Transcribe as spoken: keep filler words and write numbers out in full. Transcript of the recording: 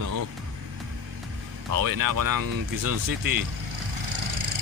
Oo. Pauwi na ako ng Quezon City.